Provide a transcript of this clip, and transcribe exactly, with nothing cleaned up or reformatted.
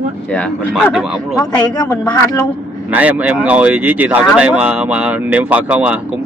Dạ, mình mệt giùm ổng luôn. Không thiệt á, mình mệt luôn. Nãy em em ngồi với chị Thật ở đây mà mà niệm Phật không à, cũng.